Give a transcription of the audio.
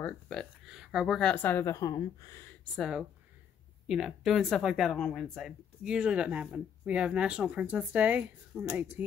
Work, but I work outside of the home. So, you know, doing stuff like that on a Wednesday usually doesn't happen. We have National Princess Day on the 18th.